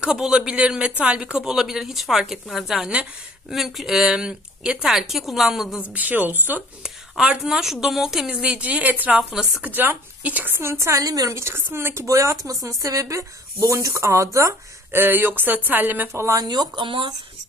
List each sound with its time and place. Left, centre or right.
0.0 s a woman's voice: centre
5.9 s speech: right
6.8 s a woman's voice: centre
8.4 s speech: centre; by 11.3 s right
11.3 s speech: right
14.9 s speech: right
16.1 s speech: right
16.3 s speech: right